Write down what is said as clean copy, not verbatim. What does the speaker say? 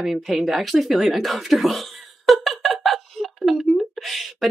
Having pain to actually feeling uncomfortable. But